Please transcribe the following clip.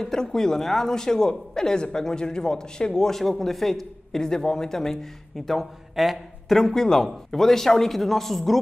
Tranquila, né? Ah, não chegou. Beleza, pega meu dinheiro de volta. Chegou, chegou com defeito, eles devolvem também. Então é tranquilão. Eu vou deixar o link dos nossos grupos.